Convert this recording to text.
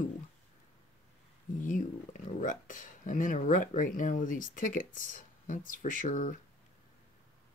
U and rut. I'm in a rut right now with these tickets. That's for sure.